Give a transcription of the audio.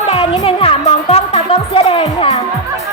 แดงนิดนึงค่ะ มองกล้องตากล้องเสื้อแดงค่ะ